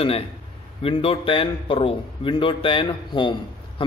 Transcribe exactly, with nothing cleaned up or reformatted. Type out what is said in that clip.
है Window ten Pro, Window ten Home.